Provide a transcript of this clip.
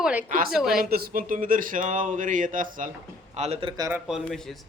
जवळ आहे, खूप जवळ आहे. असं पण तसं पण तुम्ही दर्शनाला वगैरे येत असाल, आलं तर करा कॉल मेसेज.